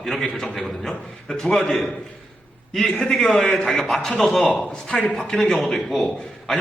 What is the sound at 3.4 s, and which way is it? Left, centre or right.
Speech, left.